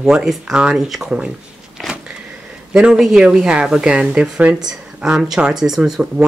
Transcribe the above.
What is on each coin. Then over here we have, again, different charts. This one's